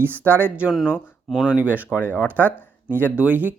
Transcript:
বিস্তারের জন্য মনোনিবেশ করে, অর্থাৎ নিজের দৈহিক।